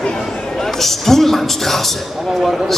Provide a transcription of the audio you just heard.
Stuhlmannstraße.